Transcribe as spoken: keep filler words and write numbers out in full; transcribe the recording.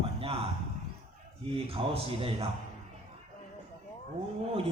ปัญญา ที่เขาสิได้รับ โอ้